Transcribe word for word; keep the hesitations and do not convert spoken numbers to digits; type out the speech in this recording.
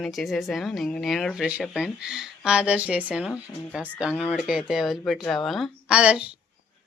చేసేసాను. నేను నేను కూడా ఫ్రెష్ అయిపోయాను. ఆదర్శ్ చేశాను. ఇంకా అంగన్వాడికి అయితే వదిలిపెట్టి రావాలా ఆదర్శ్.